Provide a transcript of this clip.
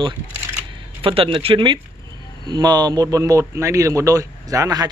Phân tần là chuyên mít M111, nay đi được một đôi, giá là.